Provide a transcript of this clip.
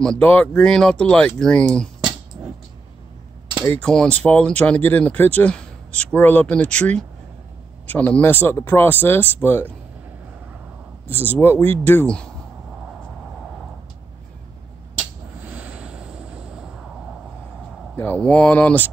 My dark green off the light green. Acorns falling, trying to get in the picture. Squirrel up in the tree, trying to mess up the process, but this is what we do. Got one on the